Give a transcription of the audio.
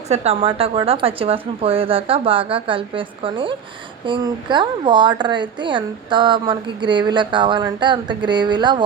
ఒకసారి టమాటా కూడా పచ్చివాసన పోయేదాకా బాగా కలిపేసుకొని ఇంకా వాటర్ అయితే ఎంత మనకి గ్రేవీలా కావాలంటే అంత గ్రేవీలా.